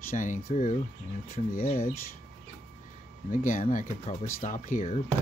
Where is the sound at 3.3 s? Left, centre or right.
Left.